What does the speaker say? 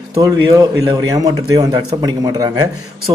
தோல்வியோ இல்லை ஒரு ஏமாற்றத்தையோ வந்து அக்செப்ட் பண்ணிக்க மாட்டுறாங்க. ஸோ.